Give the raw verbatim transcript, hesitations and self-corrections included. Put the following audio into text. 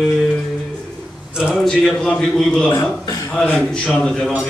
Daha önce yapılan bir uygulama halen şu anda devam